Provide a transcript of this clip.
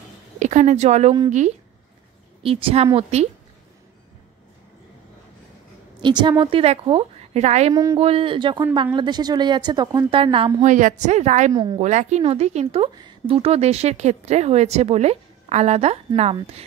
এখানে জলঙ্গি, ইছামতি। ইছামতি দেখো, রায়মঙ্গল যখন বাংলাদেশে চলে যাচ্ছে তখন তার নাম হয়ে যাচ্ছে রায়মঙ্গল। একই নদী কিন্তু দুটো দেশের ক্ষেত্রে হয়েছে বলে আলাদা নাম।